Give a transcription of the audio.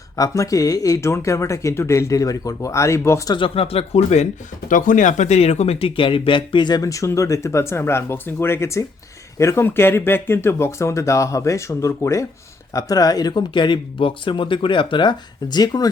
আপনাকে এই ড্রোন ক্যামেরাটা কিন্তু ডেলিভারি করব। আর এই বক্সটা যখন আপনারা খুলবেন তখনই আপনাদের এরকম একটি ক্যারি ব্যাগ পেয়ে যাবেন। সুন্দর দেখতে পাচ্ছেন, আমরা আনবক্সিং করে রেখেছি। এরকম ক্যারি ব্যাগ কিন্তু বক্সের মধ্যে দেওয়া হবে সুন্দর করে। আপনারা এরকম ক্যারি বক্সের মধ্যে করে আপনারা যে কোনো